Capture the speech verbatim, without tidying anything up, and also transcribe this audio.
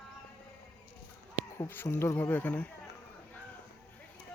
খুব সুন্দরভাবে এখানে।